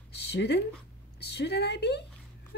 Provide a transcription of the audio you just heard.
Shouldn't I be?